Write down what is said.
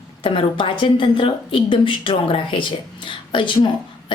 તમારું પાચન તંત્ર એકદમ સ્ટ્રોંગ રાખે છે. અજમો.